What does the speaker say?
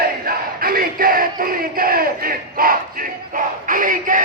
আমি কে, তুমি কে? আমি কে?